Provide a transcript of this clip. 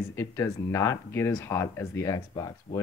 It does not get as hot as the Xbox.